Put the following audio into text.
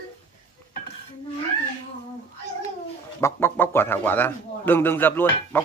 Bóc bóc bóc quả thảo quả ra. Đừng đừng dập luôn. Bóc.